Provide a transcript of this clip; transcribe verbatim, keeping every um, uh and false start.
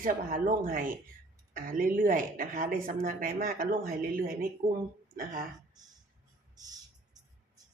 ชบาลงให้ อ่าเรื่อยๆนะคะ ได้สำนักใดมากก็ลงให้เรื่อยๆในกลุ่มนะคะ